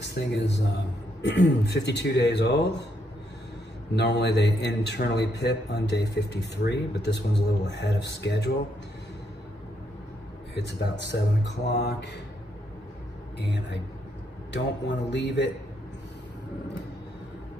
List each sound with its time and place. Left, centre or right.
0.0 s a man's voice: left
3.9 s a man's voice: left
10.5 s a man's voice: left
13.4 s a man's voice: left
15.0 s a man's voice: left